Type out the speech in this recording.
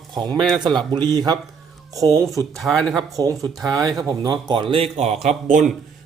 ของแม่สระบุรีครับ โค้งสุดท้ายนะครับ โค้งสุดท้ายครับผมเนาะก่อนเลขออกครับบน